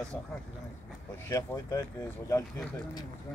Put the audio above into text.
Po shefoj të, të zvogjal të.